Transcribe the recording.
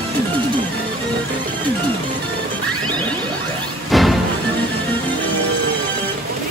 (no speech)